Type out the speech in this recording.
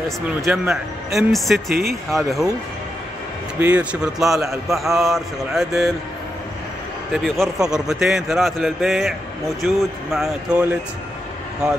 اسم المجمع ام سيتي، هذا هو كبير. شوف الاطلالة على البحر، شغل عدل. تبي غرفة، غرفتين، ثلاثة للبيع موجود مع toilet. هذا.